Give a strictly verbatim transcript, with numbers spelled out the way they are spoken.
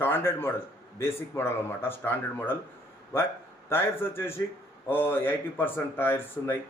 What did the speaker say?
Standard model, basic model అనమాట, standard model. But tyres వచ్చేసి eighty percent tyres ఉన్నాయి.